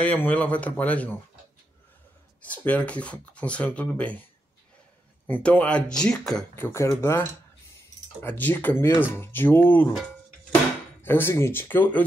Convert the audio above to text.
E amanhã ela vai atrapalhar de novo. Espero que funcione tudo bem. Então a dica que eu quero dar, a dica mesmo, de ouro, é o seguinte, que eu